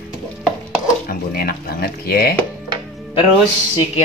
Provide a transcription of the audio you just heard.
Ambune enak banget kiye. Terus iki.